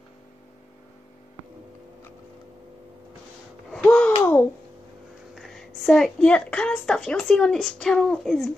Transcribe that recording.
Whoa! So yeah, the kind of stuff you'll see on this channel is